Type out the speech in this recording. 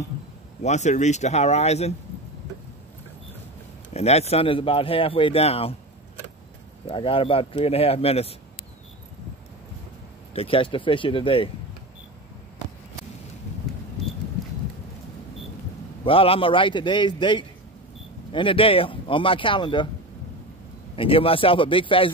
Once it reached the horizon, and that sun is about halfway down. So I got about 3.5 minutes to catch the fish of the day. Well, I'm going to write today's date and the day on my calendar and give myself a big fat